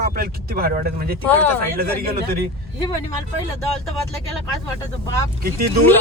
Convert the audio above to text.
आपल्याला किती भारी वाटत, म्हणजे तिकडच्या साईडला जरी गेलो तरी. हे म्हणे मला पहिलं दौलताबादला गेला काच वाटायचं बाप. किती दूर.